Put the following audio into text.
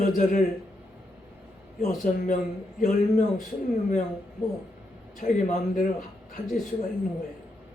여자를 6명, 10명, 20명 뭐 자기 마음대로 가질 수가 있는 거예요.